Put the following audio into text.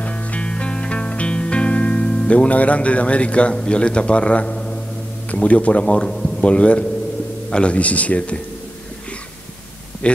De una grande de América, Violeta Parra, que murió por amor, Volver a los 17.